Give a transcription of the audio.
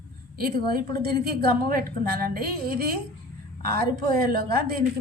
ఇదిగో ఇప్పుడు దీనికి గమ్ము పెట్టుకున్నానండి. ఇది ఆరిపోయేలోగా దీనికి.